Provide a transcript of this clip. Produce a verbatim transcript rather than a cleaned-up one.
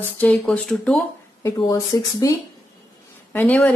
J equals to two, it was six B. Whenever